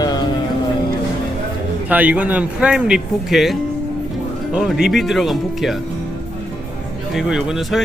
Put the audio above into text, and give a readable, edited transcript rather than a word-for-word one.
자, 이거는 prime rib poke. Rib이 들어간 poke야. 그리고 요거는.